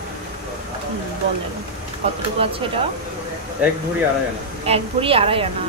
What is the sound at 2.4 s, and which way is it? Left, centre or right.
Speech, centre.